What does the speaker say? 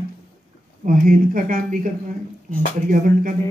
वहाँ हेल्थ का काम भी करना है, वहाँ पर्यावरण का भी।